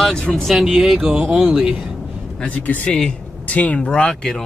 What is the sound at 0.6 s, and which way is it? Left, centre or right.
Speech, centre.